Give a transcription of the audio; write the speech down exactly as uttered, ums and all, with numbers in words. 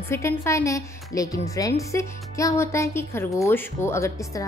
Fit and fine है। लेकिन friends क्या होता है कि खरगोश को अगर इस तरह।